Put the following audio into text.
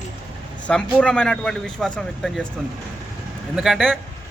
సంపూర్ణమైనటువంటి విశ్వాసం వ్యక్తం చేస్తుంది. ఎందుకంటే